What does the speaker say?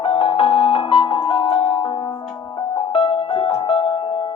(no speech)